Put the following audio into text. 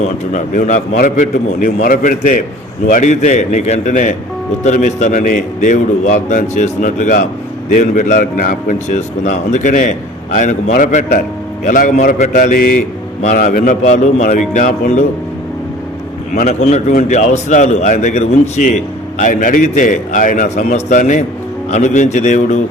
అంటున్నాడు. నీవు నాకు మొరపెట్టుము, నీవు మొరపెడితే, నువ్వు అడిగితే నీకు వెంటనే ఉత్తరం ఇస్తానని దేవుడు వాగ్దానం చేస్తున్నట్లుగా దేవుని బిడ్డలారా జ్ఞాపకం చేసుకుందాం. అందుకనే ఆయనకు మొరపెట్టాలి. ఎలాగ మొరపెట్టాలి? మన విన్నపాలు, మన విజ్ఞాపనలు, మనకున్నటువంటి అవసరాలు ఆయన దగ్గర ఉంచి ఆయన అడిగితే ఆయన సమస్తాన్ని అనుగ్రహించే దేవుడు.